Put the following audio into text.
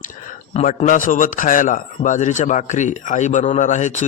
मटणासोबत खायला बाजरीच्या भाकरी आई बनवणार आहे.